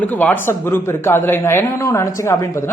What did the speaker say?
WhatsApp group இருக்கு. அதுல என்ன நினைச்சீங்க அப்படின்னு பார்த்தீங்கன்னா.